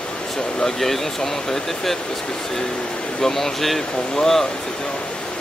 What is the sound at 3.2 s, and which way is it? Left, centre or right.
Speech, centre.